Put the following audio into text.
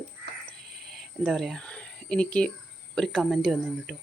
എന്താ പറയുക, എനിക്ക് ഒരു കമൻറ്റ് വന്നിട്ടുണ്ട് കേട്ടോ.